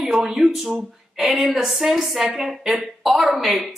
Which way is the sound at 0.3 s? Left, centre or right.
Centre.